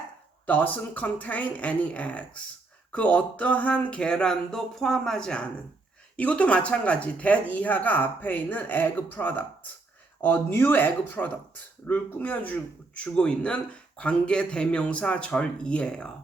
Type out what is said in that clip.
Doesn't contain any eggs. 그 어떠한 계란도 포함하지 않은. 이것도 마찬가지. That 이하가 앞에 있는 egg product, a new egg product를 꾸며주고 있는 관계 대명사 절이에요.